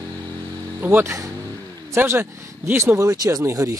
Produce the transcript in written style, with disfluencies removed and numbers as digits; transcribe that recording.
От, це вже дійсно величезний горіх.